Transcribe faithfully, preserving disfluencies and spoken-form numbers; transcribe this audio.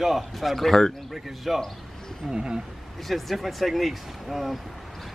Jaw. Try to break Hurt. And break his jaw. Mm-hmm. It's just different techniques. Um,